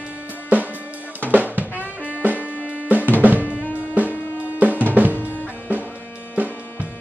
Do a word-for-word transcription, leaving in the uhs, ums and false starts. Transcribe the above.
(no speech)